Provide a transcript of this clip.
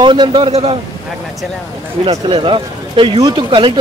బాగుంది అంటారు కదా, మీకు నచ్చలేదా? Youth connect.